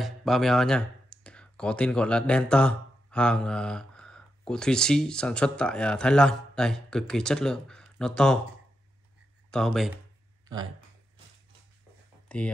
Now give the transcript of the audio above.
30A nha, có tên gọi là Delta, hàng của Thụy Sĩ, sản xuất tại Thái Lan. Đây, cực kỳ chất lượng, nó to, to bền. Đấy. Thì.